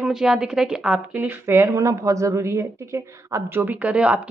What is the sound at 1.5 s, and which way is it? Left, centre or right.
Speech, right.